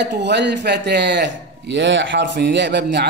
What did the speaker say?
الفتاة، يا حرف نداء مبني.